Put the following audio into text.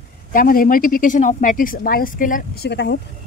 त्यामध्ये multiplication of matrix by scalar शिकत आहोत.